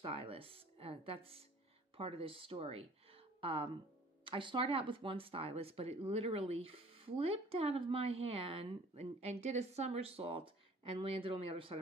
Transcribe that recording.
Stylus. That's part of this story. I start out with one stylus, but it literally flipped out of my hand and did a somersault and landed on the other side of